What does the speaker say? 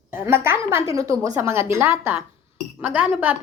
Magkano ba ang tinutubo sa mga dilata? Magkano ba?